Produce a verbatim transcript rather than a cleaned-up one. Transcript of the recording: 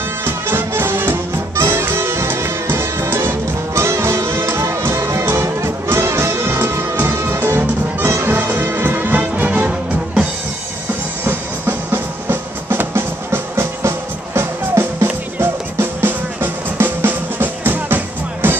(no speech)